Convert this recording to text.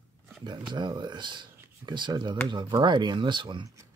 Gonzalez. Like I said, there's a variety in this one.